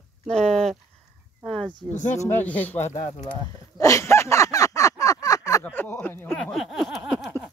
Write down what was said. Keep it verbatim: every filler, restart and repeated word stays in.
É. Ah, Jesus. duzentos metros de rede guardado lá. Não pega porra nenhuma.